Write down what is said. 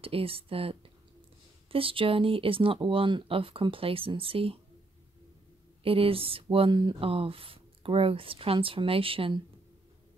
Is that this journey is not one of complacency. It is one of growth, transformation.